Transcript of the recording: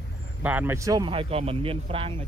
បាទមធ្យមហើយក៏មិនមានហ្វ្រាំង។